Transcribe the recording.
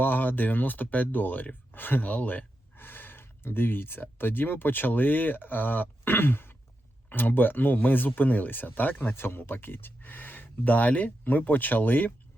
Увага, 95 доларів. Але дивіться, тоді ми почали. Ну, ми зупинилися так, на цьому пакеті. Далі ми почали.